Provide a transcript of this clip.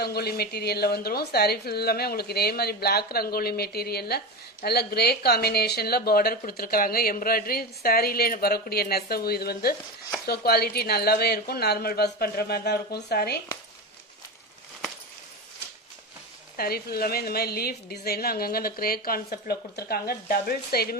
ரங்கோலி மெட்டீரியல்ல வந்துடும். சாரி ஃபுல்லாமே உங்களுக்கு இதே மாதிரி பிளாக் ரங்கோலி மெட்டீரியல்ல நல்ல கிரே காம்பினேஷன்ல பார்டர் கொடுத்துருக்காங்க. எம்ப்ராய்டரி சாரிலே வரக்கூடிய நெசவு இது வந்து. ஸோ குவாலிட்டி நல்லாவே இருக்கும். நார்மல் வாஷ் பண்ற மாதிரி தான் இருக்கும் சாரி. சாரி ஃபுல்லாமே இந்த மாதிரி லீஃப் டிசைன்ல அங்கங்க அந்த கிரே கான்செப்ட்ல கொடுத்துருக்காங்க. டபுள் சைடுமே.